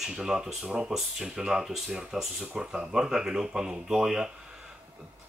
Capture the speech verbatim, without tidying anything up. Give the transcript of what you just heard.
Čempionatuose, Europos čempionatuose ir tą susikurtą vardą vėliau panaudoja.